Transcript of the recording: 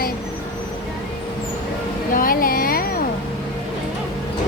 ย้อยแล้ว